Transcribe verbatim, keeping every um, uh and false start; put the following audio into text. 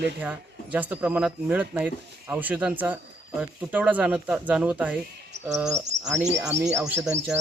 ह्या जास्त प्रमाणात मिळत नाहीत. औषधांचा अ, तुटवडा जाणत जाणवत आहे अ, आणि आम्ही औषधांच्या.